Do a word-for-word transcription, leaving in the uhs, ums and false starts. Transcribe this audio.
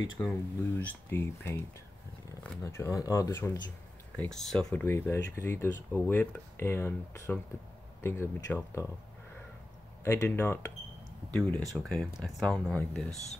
It's gonna lose the paint. Yeah, I'm not sure. Oh, oh, this one's like suffered really bad. As you can see, there's a whip and some things have been chopped off. I did not do this, okay? I found it like this.